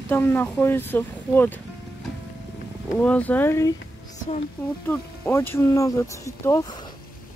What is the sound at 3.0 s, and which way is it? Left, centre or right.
Speech, centre.